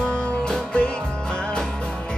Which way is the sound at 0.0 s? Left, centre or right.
Left.